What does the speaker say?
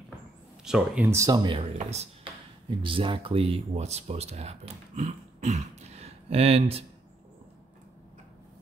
So in some areas, exactly what's supposed to happen. And